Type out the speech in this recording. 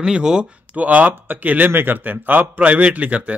हो तो आप अकेले में करते हैं, आप प्राइवेटली करते हैं।